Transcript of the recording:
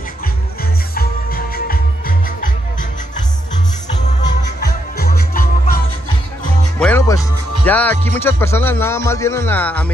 Bueno, pues ya aquí muchas personas nada más vienen a